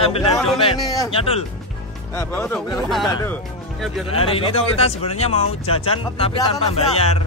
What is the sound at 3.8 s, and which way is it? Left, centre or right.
Speech, centre.